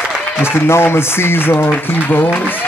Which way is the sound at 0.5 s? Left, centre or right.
Left.